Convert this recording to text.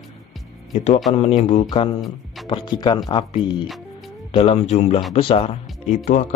Itu akan menimbulkan percikan api dalam jumlah besar, itu akan.